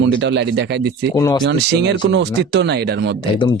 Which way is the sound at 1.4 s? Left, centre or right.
Right.